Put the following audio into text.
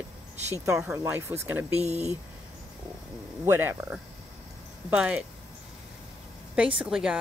she thought her life was going to be, whatever. But basically, guys,